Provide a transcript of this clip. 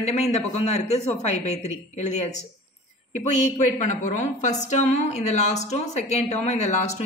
ரெண்டுமே இந்த பக்கம் தான் இருக்குது. ஸோ 5/3 எழுதியாச்சு. இப்போ ஈக்குவேட் பண்ண போகிறோம். ஃபஸ்ட் டேர்மும் இந்த லாஸ்ட்டும், செகண்ட் டேர்மும் இந்த லாஸ்ட்டும்.